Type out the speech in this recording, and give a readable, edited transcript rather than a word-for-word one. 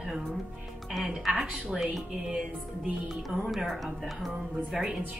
Home, and actually is the owner of the home was very